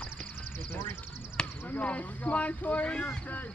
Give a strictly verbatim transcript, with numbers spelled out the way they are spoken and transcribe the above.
Here we go, here we go. Come on, Tori.